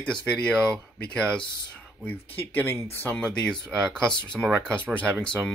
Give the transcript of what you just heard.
This video because we keep getting some of these some of our customers having some